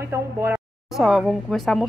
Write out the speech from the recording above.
Então bora. Pessoal, vamos começar a mostrar.